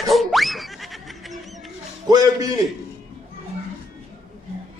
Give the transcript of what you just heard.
Ko 'yan biyu ne?